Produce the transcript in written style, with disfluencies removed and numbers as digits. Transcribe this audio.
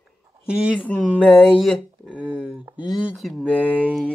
He's my.